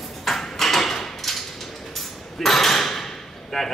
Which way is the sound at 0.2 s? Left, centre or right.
Centre.